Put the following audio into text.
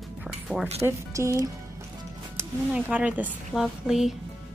for $4.50. And then I got her this lovely